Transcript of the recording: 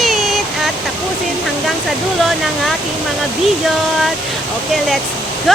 At tapusin hanggang sa dulo ng aking mga videos. Okay, let's go!